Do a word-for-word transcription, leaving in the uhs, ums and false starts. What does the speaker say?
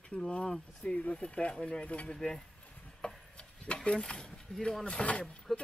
Too long. See, look at that one right over there. This one? Because you don't want to burn your cooking.